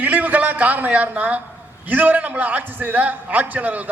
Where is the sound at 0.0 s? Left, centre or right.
Right.